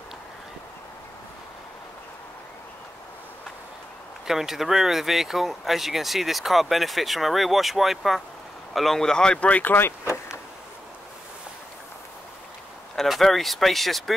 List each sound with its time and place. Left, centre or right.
4.3 s speech: centre; by 10.2 s left
12.9 s speech: centre